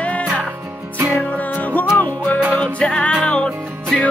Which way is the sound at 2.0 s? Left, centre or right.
Left.